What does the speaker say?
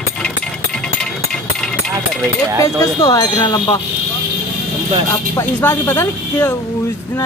क्या कर रही है यार? पेचकस तो है इतना लंबा। अब इस बात की पता नहीं कि इतना।